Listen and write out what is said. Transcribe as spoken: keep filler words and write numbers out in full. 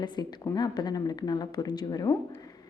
சேர்த்துக்கோங்க. அப்போ தான் நம்மளுக்கு நல்லா பொரிஞ்சு வரும்.